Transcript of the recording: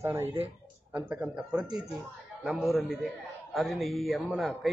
ಇದೆ ಅಂತಕ್ಕಂಥ ಪ್ರತೀತಿ ನಮ್ಮೂರಲ್ಲಿದೆ. ಆದ್ದರಿಂದ ಈ ಅಮ್ಮನ ಕೈ.